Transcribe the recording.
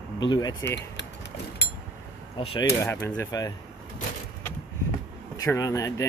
Bluetti. I'll show you what happens if I turn on that